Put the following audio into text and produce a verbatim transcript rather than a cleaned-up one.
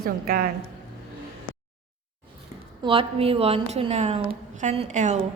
สงกรานต์ What we want to know คั่น แอล.